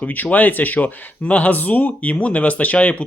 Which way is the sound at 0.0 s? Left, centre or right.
Left.